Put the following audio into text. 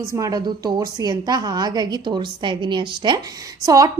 ಮಾಡೋದು ತೋರಿಸಿ ಅಂತ, ಹಾಗಾಗಿ ತೋರಿಸ್ತಾ ಇದ್ದೀನಿ ಅಷ್ಟೇ. ಸಾರ್ಟ್.